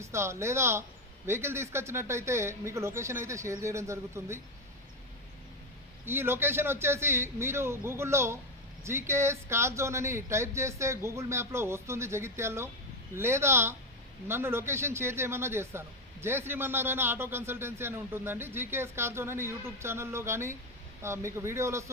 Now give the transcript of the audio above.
ఇస్తా, లేదా వెహికల్ తీసుకొచ్చినట్టయితే మీకు లొకేషన్ అయితే షేర్ చేయడం జరుగుతుంది. ఈ లొకేషన్ వచ్చేసి మీరు గూగుల్లో GKS car zone అని టైప్ చేస్తే గూగుల్ మ్యాప్లో వస్తుంది జగిత్యాల్లో. లేదా నన్ను లొకేషన్ షేర్ చేయమన్నా చేస్తాను. జయ శ్రీమన్నారాయణ ఆటో కన్సల్టెన్సీ అని ఉంటుందండి. GKS car zone అని యూట్యూబ్ ఛానల్లో కానీ మీకు వీడియోలు వస్తూ.